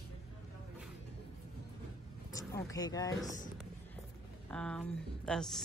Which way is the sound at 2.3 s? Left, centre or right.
Centre.